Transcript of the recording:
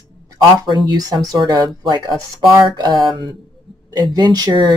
offering you some sort of like a spark, adventure.